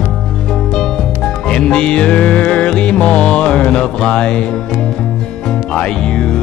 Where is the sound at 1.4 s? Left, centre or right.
Left.